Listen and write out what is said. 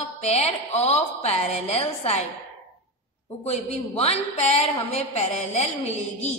Pair of parallel side, वो कोई भी वन पेयर हमें पैरेलल मिलेगी।